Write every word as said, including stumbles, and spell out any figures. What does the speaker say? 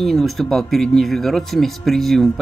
Выступал перед нижегородцами с призывом.